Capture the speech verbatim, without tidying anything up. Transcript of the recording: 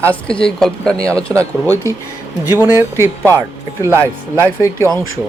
আজকে যে গল্পটা নিয়ে আলোচনা করব, এটি জীবনের একটি পার্ট, একটি লাইফ, লাইফের একটি অংশ।